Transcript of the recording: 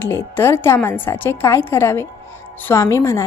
तर त्या माणसाचे काय करावे? स्वामी म्हणाले.